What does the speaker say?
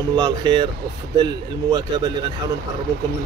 الله الخير، وفي ظل المواكبه اللي غنحاولوا نقربوا لكم من.